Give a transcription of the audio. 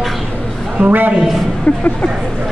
Ready.